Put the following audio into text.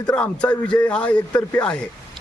तर आमचा विजय हा एकतर्फी आहे.